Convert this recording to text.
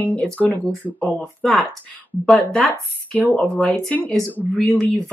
It's going to go through all of that. But that skill of writing is really